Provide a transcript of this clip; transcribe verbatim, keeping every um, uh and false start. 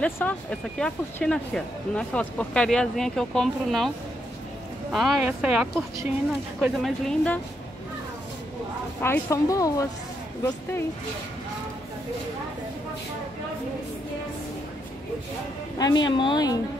Olha só, essa aqui é a cortina, fia. Não é aquelas porcariazinhas que eu compro, não. Ah, essa é a cortina, que coisa mais linda. Ai, são boas. Gostei. A minha mãe.